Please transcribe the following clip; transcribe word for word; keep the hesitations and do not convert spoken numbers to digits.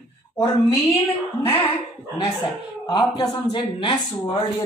और मीन ने नेस है। आप क्या समझे, नेस वर्ड ये।